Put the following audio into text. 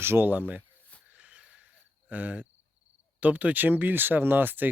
Бджолами. Тобто, чим більше в нас цих